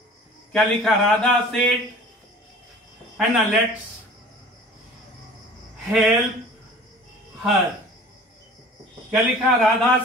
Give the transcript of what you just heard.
क्या लिखा? राधा सेड, है ना, let's help her. क्या लिखा? राधा।